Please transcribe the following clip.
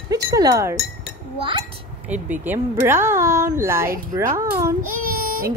Which color? What? It became brown, light brown.